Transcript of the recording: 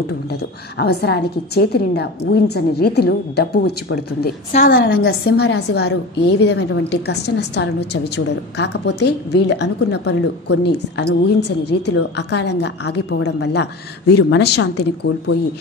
ఉండదు. అవసరానికి చేతి నిండా ఊహించని రీతిలో డబ్బు వచ్చి పడుతుంది. సాధారణంగా సింహరాశి వారు ఏ విధమైనటువంటి కష్ట నష్టాలను చవిచూడరు. కాకపోతే వీళ్ళు అనుకున్న పనులు కొన్ని ఊహించని రీతిలో అకాలంగా ఆగిపోవడం వల్ల వీరు మనశ్శాంతిని కోల్పోయి.